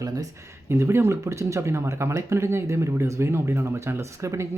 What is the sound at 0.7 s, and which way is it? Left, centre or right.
Speech, right.